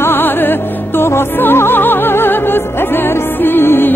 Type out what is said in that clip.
Tavaszalt az ezer szín.